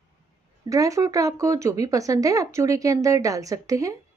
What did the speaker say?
Dry fruit आपको जो भी पसंद है आप चूड़े के अंदर डाल सकते हैं।